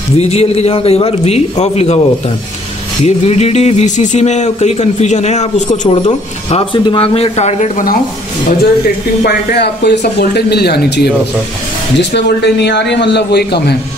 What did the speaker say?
VGL की जगह कई बार V off लिखा हुआ होता है। ये VDD VCC में कई कंफ्यूजन है, आप उसको छोड़ दो, आप सिर्फ दिमाग में ये टारगेट बनाओ और जो टेस्टिंग पॉइंट है आपको ये सब वोल्टेज मिल जानी चाहिए बस। जिस पे वोल्टेज नहीं आ रही है मतलब वही कम है।